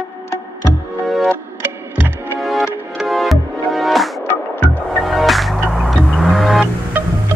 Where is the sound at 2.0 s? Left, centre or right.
Right.